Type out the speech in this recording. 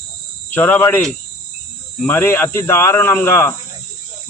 చొరబడి మరీ అతి దారుణంగా.